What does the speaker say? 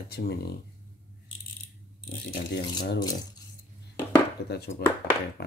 Tajam ini, masih ganti yang baru ya. Kita coba pakai.